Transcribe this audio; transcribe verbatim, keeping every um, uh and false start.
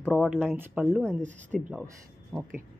Broad lines pallu, and this is the blouse. Okay.